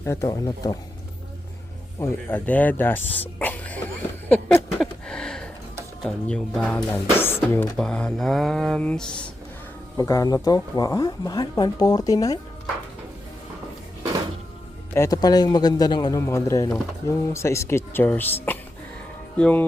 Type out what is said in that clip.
Ito, ano to? Uy, Adidas. Ito, New Balance. New Balance. Magkano to? Wow, mahal. 149. Ito pala yung maganda ng ano, mga Dreno. Yung sa Skechers. Yung